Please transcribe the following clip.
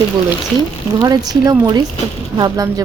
বলেছি। ঘরে ছিল মরিচ, তো ভাবলাম যে।